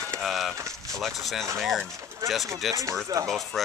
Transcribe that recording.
Alexis Ensminger and Jessica Ditsworth. They're both